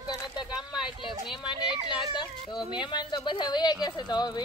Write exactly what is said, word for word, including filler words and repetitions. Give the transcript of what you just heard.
હતા ગામમાં એટલે મહેમાન એટલા હતા, તો મહેમાન તો બધા વયા ગયા છે. તો હવે.